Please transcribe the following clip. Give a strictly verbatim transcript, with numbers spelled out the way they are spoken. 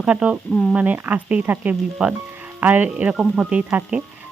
ছোটোখাটো মানে আসতেই থাকে বিপদ, আর এরকম হতেই থাকে।